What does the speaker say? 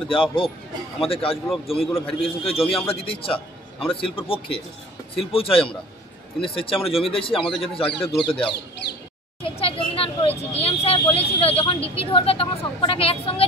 দেওয়া হোক। আমাদের কাজগুলো, জমিগুলো ভেরিফিকেশন করে জমি আমরা দিতে ইচ্ছা, আমরা শিল্পের পক্ষে, শিল্পই চাই আমরা, কিন্তু স্বেচ্ছায় আমরা জমি দিয়েছি, আমাদের যাতে চাকরিটা দ্রুত দেওয়া হোক। স্বেচ্ছায় জমিদান করেছি। ডিএম স্যার বলেছিল যখন ডিপি ধরবে তখন সবকটাকে একসঙ্গে।